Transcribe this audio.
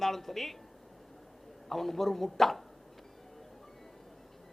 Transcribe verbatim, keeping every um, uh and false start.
இருந்தாலும் சரி, அவன் ஒரு முட்டாள்.